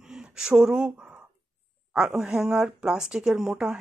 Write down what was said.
সরু হ্যাঙ্গার, প্লাস্টিকের মোটা।